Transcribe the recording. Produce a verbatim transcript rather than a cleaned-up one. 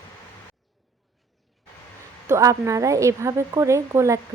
তো আপনারা এভাবে করে গোলাকৃতি।